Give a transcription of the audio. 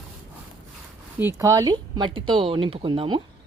ఈ ఖాళీ మట్టితో నింపుకుందాము.